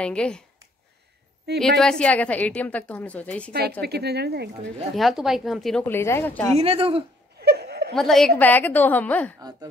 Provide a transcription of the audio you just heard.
आएंगे। ये तो ऐसे ही आ गया था एटीएम तक, तो हमने सोचा इसी के साथ बाइक पे कितने जने जाएंगे तुम्हें? यहाँ तो बाइक पे हम तीनों को ले जाएगा चार। तीन है तो। मतलब एक बैग दो हम।